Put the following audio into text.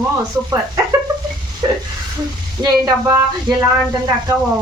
Super. ఏంటబ్బా ఎలా అంటుంది అక్క.